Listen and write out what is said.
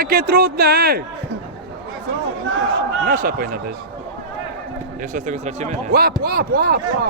Jakie trudne! Nasza powinna być. Jeszcze z tego stracimy? Nie. Łap, łap, łap, łap!